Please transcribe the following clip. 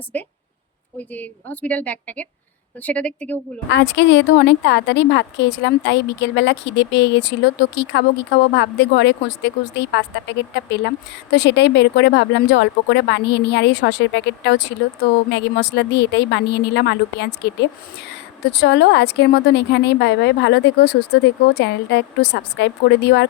আসবে, ওই যে হসপিটাল ব্যাগপ্যাকের, তো সেটা দেখতে কেউ ভুলো না। আজকে যেহেতু অনেক তাড়াতাড়ি ভাত খেয়েছিলাম, তাই বিকেলবেলা খিদে পেয়ে গেছিলো। তো কী খাবো কী খাবো ভাবতে ঘরে খুঁজতে খুঁজতে এই পাস্তা প্যাকেটটা পেলাম। তো সেটাই বের করে ভাবলাম যে অল্প করে বানিয়ে নিই। আর এই সসের প্যাকেটটাও ছিল, তো ম্যাগি মশলা দিয়ে এটাই বানিয়ে নিলাম আলু পেঁয়াজ কেটে। তো চলো আজকের মতন এখানেই বাই বাই। ভালো থেকো, সুস্থ থেকো, চ্যানেলটা একটু সাবস্ক্রাইব করে দিও আর।